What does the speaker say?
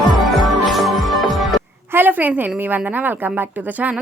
Hello friends, నేను మీ Vandana. Welcome back to the channel.